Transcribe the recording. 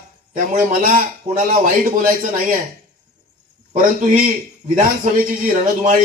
त्यामुळे मला कोणाला वाईट बोलायचं नाही आहे, परंतु ही विधानसभेची जी रणधुमाळी.